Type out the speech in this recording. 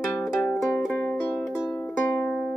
(no speech)